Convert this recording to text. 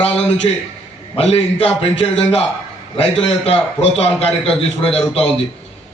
నుంచి మళ్ళీ ఇంకా పెంచే విధంగా రైతుల యొక్క ప్రోత్సాహం కార్యక్రమం తీసుకోవడం జరుగుతూ ఉంది.